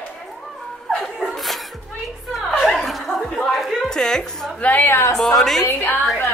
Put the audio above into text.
Tex. They are Morning. Something, aren't